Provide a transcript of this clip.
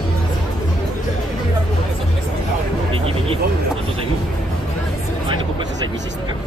Беги, беги, а то займу. А это купе сзади не сесть никак.